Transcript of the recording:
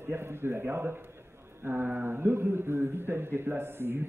Derby de la Garde, un neveu de Vitali Desplaces et